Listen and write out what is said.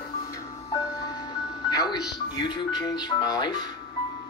How has YouTube changed my life?